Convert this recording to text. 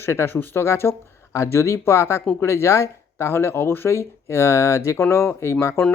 সেটা সুস্থ গাছ হোক। আর যদি পাতা কুঁকড়ে যায় তাহলে অবশ্যই যে কোনো এই মাকড়।